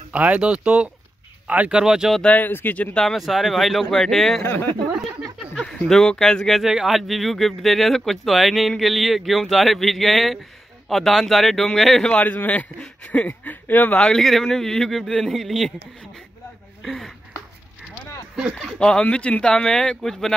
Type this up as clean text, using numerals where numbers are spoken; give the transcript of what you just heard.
हाय दोस्तों, आज करवा चौथ है, इसकी चिंता में सारे भाई लोग बैठे हैं। देखो कैसे कैसे आज बीवी को गिफ्ट दे रहे हैं, तो कुछ तो है ही नहीं इनके लिए। गेहूं सारे भीग गए हैं और धान सारे डूब गए बारिश में। ये भाग लेकर अपने बीवी को गिफ्ट देने के लिए, और हम भी चिंता में हैं, कुछ बना।